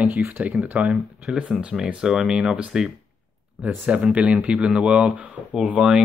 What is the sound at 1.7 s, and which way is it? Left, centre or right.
Speech, centre.